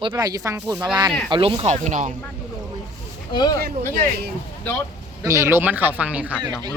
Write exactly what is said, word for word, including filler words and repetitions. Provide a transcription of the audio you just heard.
โอ้ยไปไปฟังพูดมาว่านเอาล้มเข่าพี่น้อง เออไม่ใช่เดี๋ยว นี่ลมมันเข่าฟังนี่ค่ะพี่น้อง